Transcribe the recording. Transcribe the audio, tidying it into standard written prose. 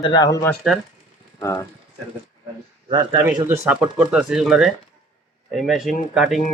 Rahul master. হ্যাঁ। Just আমি শুধু সাপোর্ট করতেছি ওনারে। এই মেশিন কাটিং।